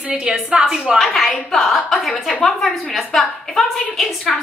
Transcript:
Lydia's, so that'd be one. Okay, but, okay, we'll take one phone between us, but if I'm taking Instagram